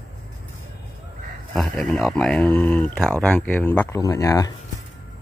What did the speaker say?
Để mình ọp máy tháo ra kia mình bắt luôn cả nhà.